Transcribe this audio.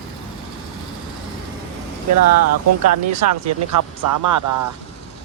เวลาโครงการนี้สร้างเสร็จนะครับ สามารถ